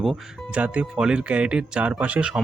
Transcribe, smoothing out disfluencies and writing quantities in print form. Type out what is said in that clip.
যাতে ফলের ক্যারেটের চারপাশে।